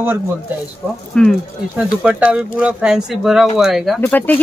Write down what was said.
Work बोलते हैं इसको। इसमें दुपट्टा भी पूरा फैंसी भरा हुआ आएगा। दुपट्टे की।